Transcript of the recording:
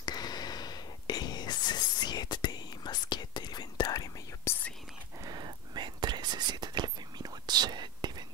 E se siete dei maschietti diventare i meglio psini, mentre se siete delle femminucce diventare.